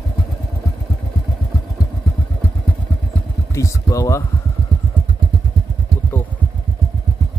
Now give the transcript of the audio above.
Di bawah utuh.